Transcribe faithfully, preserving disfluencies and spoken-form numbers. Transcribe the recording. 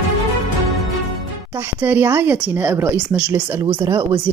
تحت رعاية نائب رئيس مجلس الوزراء وزير.